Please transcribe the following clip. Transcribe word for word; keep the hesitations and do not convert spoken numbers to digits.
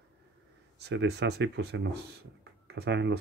Se deshace y pues se nos salen los